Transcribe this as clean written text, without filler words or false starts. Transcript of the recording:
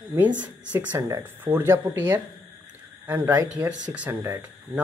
Means 600. 4 ja put here and write here 600.